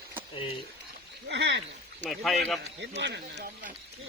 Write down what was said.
ไอ้ ไม้ไผ่ครับ เห็นว่านั่นน่ะ